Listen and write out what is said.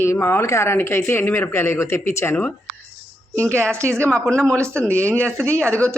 మామూలు కారానికి అయితే ఎండుమిరపకాయలు ఇగో తెప్పించాను. ఇంకా యాస్టీస్గా మా పున్న మొలుస్తుంది, ఏం చేస్తుంది అదిగో.